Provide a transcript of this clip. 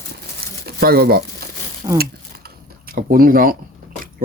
ใช่ก็บอก อืม ขอบคุณพี่น้อง